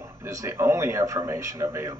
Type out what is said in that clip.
is the only information available.